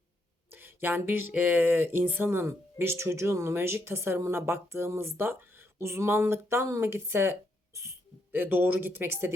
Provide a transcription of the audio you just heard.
Yani bir insanın, bir çocuğun numerolojik tasarımına baktığımızda uzmanlıktan mı gitse doğru gitmek istediği.